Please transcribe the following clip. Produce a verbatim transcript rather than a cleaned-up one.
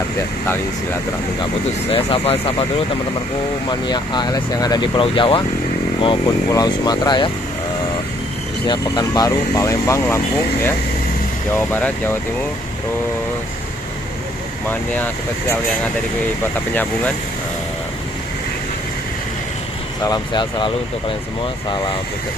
Tali silaturahmi nggak putus. Saya sapa-sapa dulu teman-temanku mania A L S yang ada di Pulau Jawa maupun Pulau Sumatera ya, e, khususnya Pekanbaru, Palembang, Lampung ya, Jawa Barat, Jawa Timur, terus mania spesial yang ada di Kota Penyabungan. E, salam sehat selalu untuk kalian semua, salam sukses.